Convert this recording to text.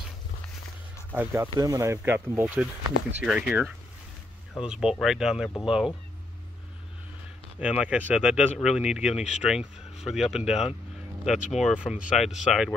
I've got them, and I've got them bolted. You can see right here how those bolt right down there below. And like I said, that doesn't really need to give any strength for the up and down. That's more from the side to side where